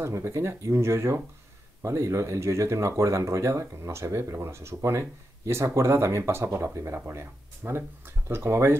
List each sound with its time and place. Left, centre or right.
0.0 s speech: right